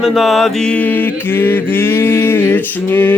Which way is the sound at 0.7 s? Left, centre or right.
Left.